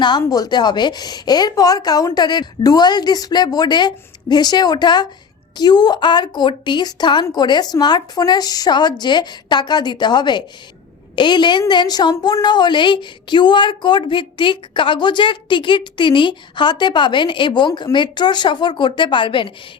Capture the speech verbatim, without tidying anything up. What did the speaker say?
নাম বলতে হবে। এরপর কাউন্টারের ডুয়াল ডিসপ্লে বোর্ডে ভেসে ওঠা কিউআর কোডটি স্ক্যান করে স্মার্টফোনের সাহায্যে টাকা দিতে হবে। এই লেনদেন সম্পূর্ণ হলেই কিউআর কোড ভিত্তিক কাগজের টিকিট তিনি হাতে পাবেন এবং মেট্রোর সফর করতে পারবেন।